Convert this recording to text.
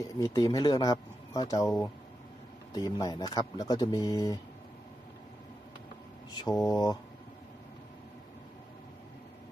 มีธีมให้เลือกนะครับ ว่าจะเอา ธีมไหนนะครับ แล้วก็จะมี โชว์